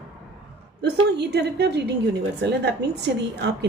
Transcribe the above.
दोस्तों, ये tarot card reading universal है। That means यदि आपके